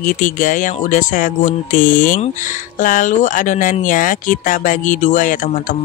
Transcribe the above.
Segitiga yang udah saya gunting. Lalu adonannya kita bagi dua ya teman-teman.